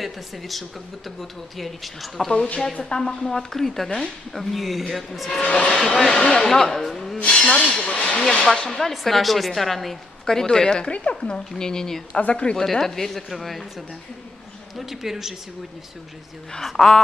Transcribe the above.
Это совершил, как будто бы вот я лично что-то. А получается, там окно открыто, да? Нет, мы всегда закрываем. Нет, но снаружи, вот, не в вашем зале, в коридоре. С нашей стороны. В коридоре вот открыто окно? Не-не-не. А закрыто, да? вот Эта дверь закрывается, да. Ну, теперь уже сегодня все уже сделали. А